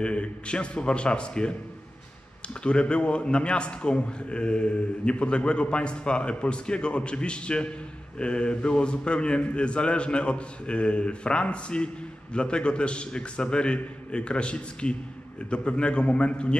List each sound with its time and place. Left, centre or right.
0.0 s a man's voice: left